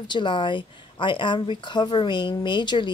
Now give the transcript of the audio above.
July. I am recovering majorly.